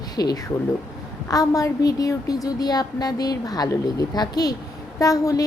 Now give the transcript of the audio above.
শেষ হলো। আমার ভিডিওটি যদি আপনাদের ভালো লেগে থাকে তাহলে।